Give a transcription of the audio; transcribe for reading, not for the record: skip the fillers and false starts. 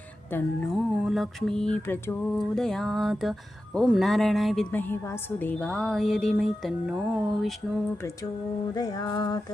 तन्नो लक्ष्मी प्रचोदयात्. ॐ नारायणाय विद्महे वासुदेवाय धीमहि तन्नो विष्णु प्रचोदयात्.